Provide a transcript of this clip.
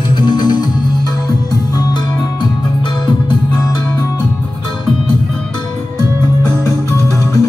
(no speech)